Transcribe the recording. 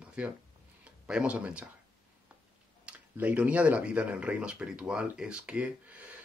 Vayamos al mensaje. La ironía de la vida en el reino espiritual es que